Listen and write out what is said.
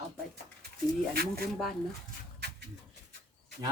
เอาไปตีอันมงคลบ้านนะ